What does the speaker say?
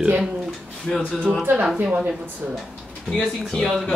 天没有吃是吗？这两天完全不吃了。一个星期要这个。